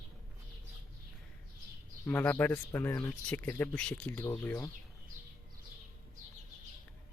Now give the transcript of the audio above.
Malabar ıspanağının çiçekleri de bu şekilde oluyor.